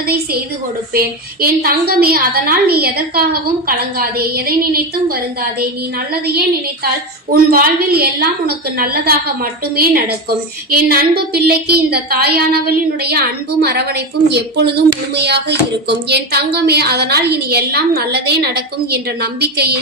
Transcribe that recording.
செய்து கொடுப்பேன். என் தங்கமே, அதனால் நீ எதற்காகவும் கலங்காதே, எதை நினைத்தும் வருந்தாதே. நீ நல்லதையே நினைத்தால் உன் வாழ்வில் எல்லாம் உனக்கு நல்லதாக மட்டுமே நடக்கும். என் அன்பு பிள்ளைக்கு இந்த தாயானவளினுடைய அன்பும் அரவணைப்பும் எப்பொழுதும் முழுமையாக இருக்கும். என் தங்கமே, அதனால் இனி எல்லாம் நல்லதே நடக்கும் என்ற நம்பிக்கையில்.